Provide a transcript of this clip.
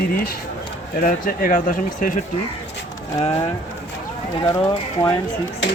30, এটা হচ্ছে 11.66, 11.66।